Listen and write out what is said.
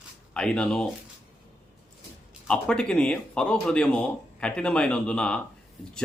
అయినను అప్పటికి ఫరో హృదయము కఠినమైనందున.